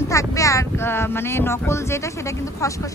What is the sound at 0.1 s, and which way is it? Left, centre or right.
Speech, centre.